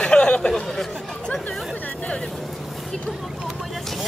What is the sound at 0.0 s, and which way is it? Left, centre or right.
Chatter, left.